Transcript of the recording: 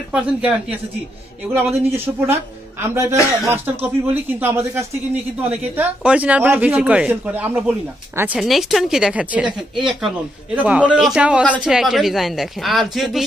100% guarantee আছে। জি, এগুলো আমাদের নিজস্ব প্রোডাক্ট, আমরা এটা মাস্টার কপি বলি, কিন্তু আমাদের কাছ থেকে নিয়ে কিন্তু অনেকে এটা অরিজিনাল বলে বিক্রি করে, সেল করে, আমরা বলি না। আচ্ছা, নেক্সট ওয়ান কি দেখাচ্ছে? এই দেখেন, এই একটা লোন, এরকম লোনের এটাও অস্থির একটা ডিজাইন দেখেন। আর যেহেতু